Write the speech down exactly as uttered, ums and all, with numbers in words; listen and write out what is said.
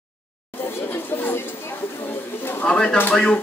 А в этом бою.